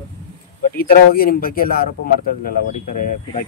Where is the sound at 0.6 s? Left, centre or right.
Left.